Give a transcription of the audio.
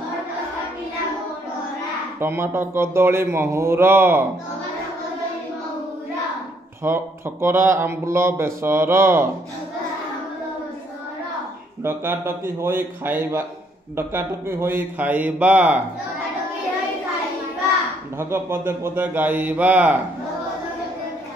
Tomato କଦଳୀ ମହୁର। ଠକରା ଆମ୍ବୁଲ ବେସର। ଡକାଡକି ହୋଇ ଖାଇବା, ଡକାଡକି ହୋଇ ଖାଇବା। ଢଗ ପଦେ ପଦେ ଗାଇବା।